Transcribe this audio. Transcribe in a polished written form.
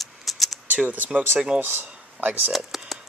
Two of the smoke signals, like I said.